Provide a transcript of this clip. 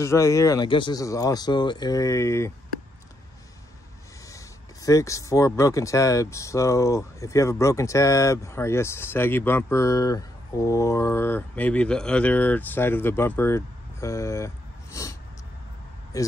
Is right here, and I guess this is also a fix for broken tabs. So if you have a broken tab, or I guess saggy bumper, or maybe the other side of the bumper is